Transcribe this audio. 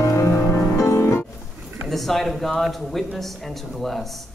In the sight of God to witness and to bless.